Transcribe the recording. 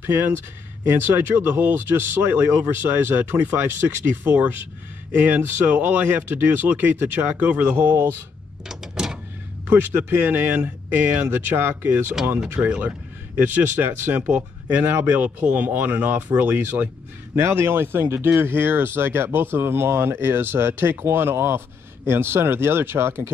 Pins. And so I drilled the holes just slightly oversized, 25/64. And so all I have to do is locate the chock over the holes, push the pin in, and the chock is on the trailer. It's just that simple, and I'll be able to pull them on and off real easily. Now the only thing to do here is I got both of them on is take one off and center the other chock in case